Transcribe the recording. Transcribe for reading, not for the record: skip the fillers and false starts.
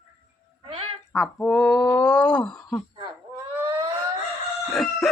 അപ്പോ.